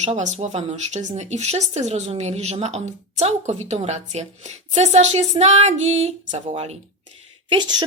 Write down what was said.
Słowa mężczyzny i wszyscy zrozumieli, że ma on całkowitą rację. Cesarz jest nagi! Zawołali. Wieść.